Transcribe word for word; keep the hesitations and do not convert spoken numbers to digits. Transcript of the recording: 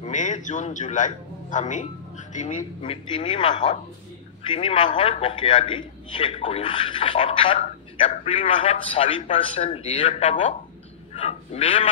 মে' June July আমি তিনি তিনি মাহত তিনি মাহৰ বকেয়া দি শেষ কৰিম। অৰ্থাৎ এপ্ৰিল মাহত চাৰি percent D A পাব, মে'।